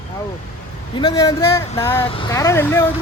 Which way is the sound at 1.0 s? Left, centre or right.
Centre.